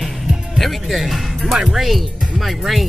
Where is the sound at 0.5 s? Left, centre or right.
Centre.